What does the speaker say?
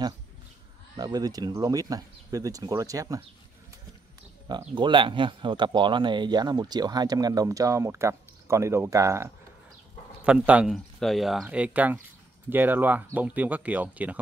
Ha. Đó, vi chỉnh loa mid này, vi chỉnh của loa chép này. Đó, gỗ lạng ha. Và cặp vỏ loa này giá là 1.200.000 đồng cho một cặp. Còn đầy đủ cả phân tầng rồi e căng, dây ra loa, bông tiêu các kiểu chỉ là.